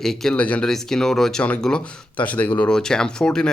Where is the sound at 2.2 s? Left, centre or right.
Left.